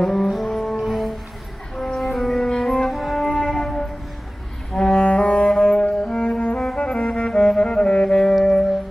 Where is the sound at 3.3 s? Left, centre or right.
Centre.